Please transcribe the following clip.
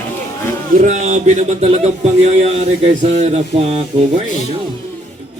Grabe naman talagang pangyayari kay Sarah Paco, bay, no?